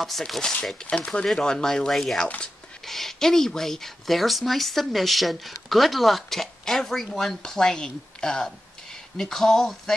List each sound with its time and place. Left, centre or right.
0.0 s speech: centre
2.2 s speech: centre
2.8 s speech: centre